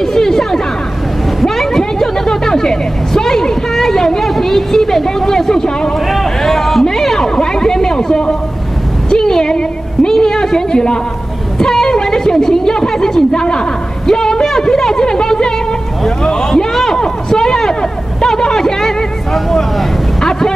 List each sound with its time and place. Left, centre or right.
0.0 s chatter: centre
1.4 s vehicle: centre
9.1 s a sound: centre
20.2 s vehicle: centre